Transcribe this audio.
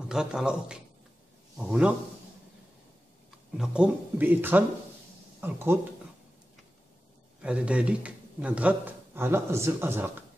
نضغط على OK، وهنا نقوم بإدخال الكود. بعد ذلك نضغط على الزر الأزرق.